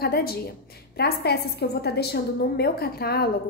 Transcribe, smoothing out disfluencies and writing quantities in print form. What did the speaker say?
Cada dia. Para as peças que eu vou estar deixando no meu catálogo,